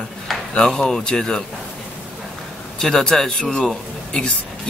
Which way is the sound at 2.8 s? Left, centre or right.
Centre.